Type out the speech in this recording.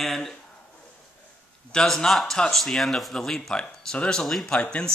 And does not touch the end of the leadpipe. So there's a lead pipe